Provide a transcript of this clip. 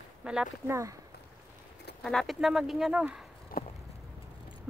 Malapit na. Malapit na maging ano.